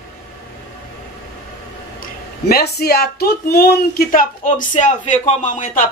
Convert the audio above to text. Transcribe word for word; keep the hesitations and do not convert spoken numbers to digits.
Mèsi a tout moun ki tap obsève kòman mwen tap.